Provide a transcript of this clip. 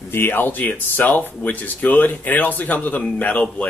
The algae itself, which is good, and it also comes with a metal blade.